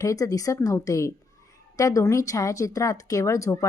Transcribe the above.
कुठेच दिसत नव्हते. त्या दोन्ही छायाचित्रात केवळ.